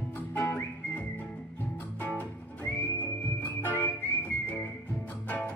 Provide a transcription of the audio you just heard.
(no speech)